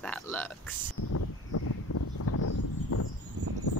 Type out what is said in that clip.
That looks.